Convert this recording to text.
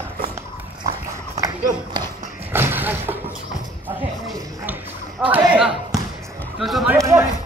Coba, mari, mari, mari.